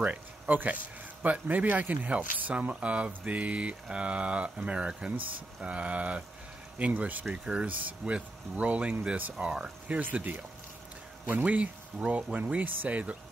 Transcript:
Great. Okay. But maybe I can help some of the Americans, English speakers, with rolling this R. Here's the deal. When we say the